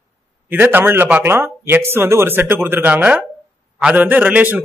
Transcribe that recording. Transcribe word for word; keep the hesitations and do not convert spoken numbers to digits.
இதை தமிழ்ல பார்க்கலாம். எக்ஸ் வந்து ஒரு செட்டு கொடுத்துருக்காங்க, அது வந்து ரிலேஷன்.